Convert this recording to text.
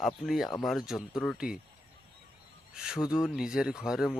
আপনি আমার যন্ত্রটি শুধু নিজের ঘরের।